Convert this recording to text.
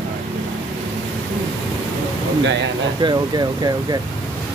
Ok. Ok.